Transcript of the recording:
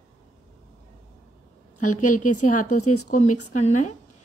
हल्के हल्के से हाथों से इसको मिक्स करना है।